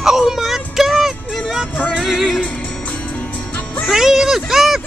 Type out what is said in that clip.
Oh my God, and I pray.